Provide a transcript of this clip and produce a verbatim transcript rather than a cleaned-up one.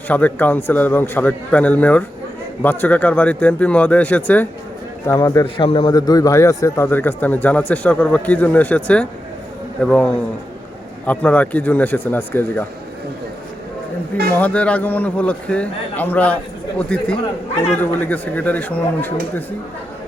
সাবেক কাউন্সিলর এবং সাবেক প্যানেল মেয়র বাচ্চু কাকার বাড়িতে এমপি মহোদয় এসেছে। তা আমাদের সামনে আমাদের দুই ভাই আছে, তাদের কাছ থেকে আমি জানার চেষ্টা করব কী জন্য এসেছে এবং আপনারা কী জন্য এসেছেন আজকে এই জায়গা। এমপি মহোদয়ের আগমন উপলক্ষে আমরা অতিথি পৌর যুবলীগের সেক্রেটারি সুমন মুন্সি বলতেছি।